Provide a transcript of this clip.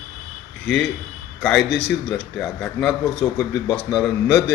हे कायदेशीरदृष्ट्या घटनात्मक चौकटीत बसणारं न.